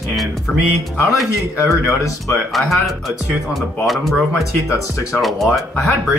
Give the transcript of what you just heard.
And for me, I don't know if you ever noticed, but I had a tooth on the bottom row of my teeth that sticks out a lot. I had braces.